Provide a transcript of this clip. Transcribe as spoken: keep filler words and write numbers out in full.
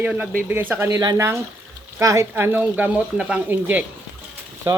Nagbibigay sa kanila ng kahit anong gamot na pang-inject. So,